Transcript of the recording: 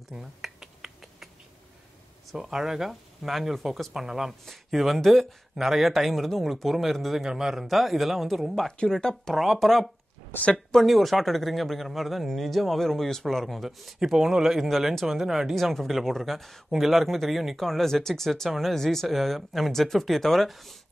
பார்த்தீங்களா? ஸோ அழகாக manual focus பண்ணலாம். இது வந்து நிறைய டைம் இருந்து உங்களுக்கு பொறுமை இருந்ததுங்கிற மாதிரி இருந்தால், இதெல்லாம் வந்து ரொம்ப அக்யூரேட்டாக ப்ராப்பராக செட் பண்ணி ஒரு ஷாட் எடுக்கிறீங்க அப்படிங்கிற மாதிரி தான் நிஜமாகவே ரொம்ப யூஸ்ஃபுல்லாக இருக்கும் அது. இப்போ ஒன்றும் இல்லை, இந்த லென்ஸ் வந்து நான் D750 போட்டிருக்கேன். உங்கள் எல்லாருக்குமே தெரியும், நிக்கானில் Z6, Z7, I mean Z50 தவிர.